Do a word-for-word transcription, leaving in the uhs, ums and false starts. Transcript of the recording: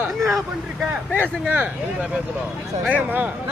என்ன பண்றீங்க? பேசுங்க. பயமா?